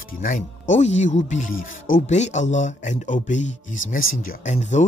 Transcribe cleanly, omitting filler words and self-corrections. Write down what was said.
59. O ye who believe, obey Allah and obey His Messenger and those